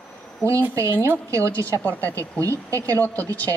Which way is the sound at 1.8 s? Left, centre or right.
Left.